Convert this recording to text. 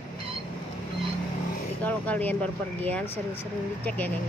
Jadi kalau kalian berpergian sering-sering dicek ya, geng.